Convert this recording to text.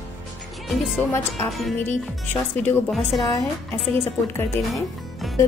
Thank you so much, आपने मेरी shorts video को बहुत सराहा है, ऐसे ही सपोर्ट करते रहें। तो।